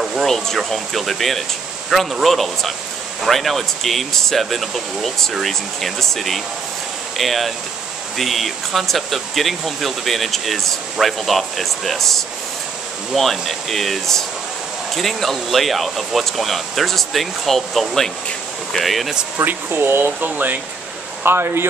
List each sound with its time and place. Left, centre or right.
0.0 s a sound: centre
0.6 s speech: centre
19.3 s speech: right
20.2 s speech: right
21.2 s speech: right